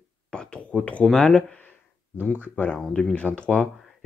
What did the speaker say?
pas trop trop mal. Donc voilà, en 2023.